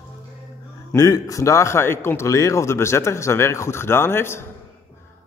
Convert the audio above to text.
Nu, vandaag ga ik controleren of de bezetter zijn werk goed gedaan heeft.